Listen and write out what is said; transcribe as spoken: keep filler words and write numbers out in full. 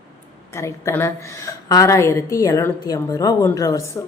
Correct தானே? ஆறாயிரத்தி எழுநூற்றி ஐம்பது ரூபா, ஒன்றரை வருஷம்.